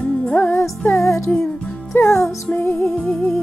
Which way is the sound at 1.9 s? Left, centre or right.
Left.